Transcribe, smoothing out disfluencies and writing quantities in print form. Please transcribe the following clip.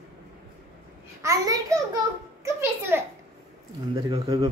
అందరికీ ఒక్కొక్క పీసులు. అందరికి ఒక్కొక్క.